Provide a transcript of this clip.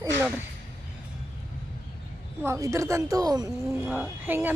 ಇಲ್ಲಿ ನೋಡ್ರಿ, ವಾವ್, ಇದ್ರದಂತೂ ಹೆಂಗೆ.